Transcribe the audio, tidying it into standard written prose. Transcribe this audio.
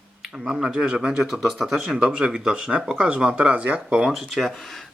Mam nadzieję, że będzie to dostatecznie dobrze widoczne. Pokażę Wam teraz, jak połączyć je.